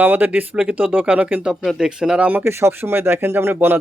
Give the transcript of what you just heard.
আমাদের ডিসপ্লে কিন্তু দোকানও কিন্তু আপনারা দেখছেন। আর আমাকে সবসময় দেখেন যে আপনি বনা।